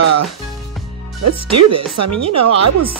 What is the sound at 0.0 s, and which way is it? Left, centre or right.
Music, right.